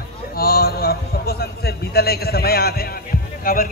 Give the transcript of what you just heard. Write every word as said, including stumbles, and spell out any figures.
और आप सबको से विदा के समय आते काबर।